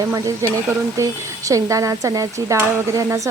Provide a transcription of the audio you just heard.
म्हणजे जेणेकरून ते शेंगदाणा, चण्याची डाळ वगैरे यांना.